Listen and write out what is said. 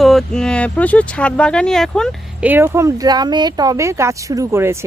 তো প্রচুর ছাদ বাগানই এখন এইরকম ড্রামে টবে গাছ শুরু করেছে।